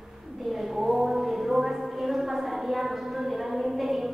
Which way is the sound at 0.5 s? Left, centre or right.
Centre.